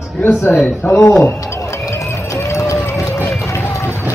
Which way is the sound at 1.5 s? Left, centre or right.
Left.